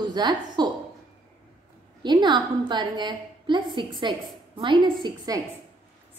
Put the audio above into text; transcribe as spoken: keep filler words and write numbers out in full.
Are four. என்ன ஆகும்னு பாருங்க. Plus six x minus six x.